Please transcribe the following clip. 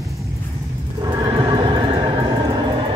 (no speech)